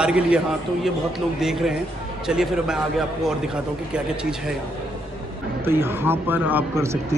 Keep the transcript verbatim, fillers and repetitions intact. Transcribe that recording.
के लिए। हाँ, तो ये बहुत लोग देख रहे हैं। चलिए फिर मैं आगे आपको और दिखाता हूँ कि क्या क्या चीज़ है यहाँ। तो यहाँ पर आप कर सकते हैं।